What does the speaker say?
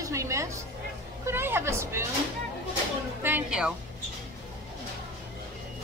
Excuse me, miss. Could I have a spoon? Thank you.